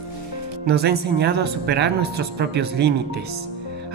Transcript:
Nos ha enseñado a superar nuestros propios límites.